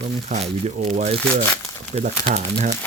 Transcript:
ต้องถ่ายวิดีโอไว้เพื่อเป็นหลักฐานนะครับ